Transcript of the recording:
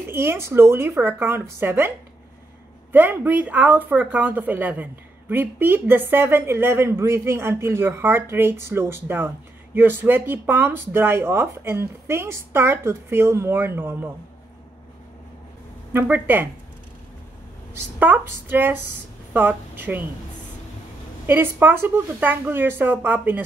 In slowly for a count of 7, then breathe out for a count of 11. Repeat the 7-11 breathing until your heart rate slows down, your sweaty palms dry off, and things start to feel more normal. Number 10. Stop stress thought trains. It is possible to tangle yourself up in a